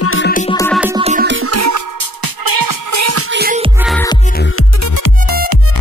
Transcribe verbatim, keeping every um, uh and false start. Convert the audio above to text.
(no speech)